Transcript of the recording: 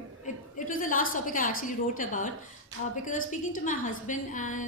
It was the last topic I actually wrote about because I was speaking to my husband and.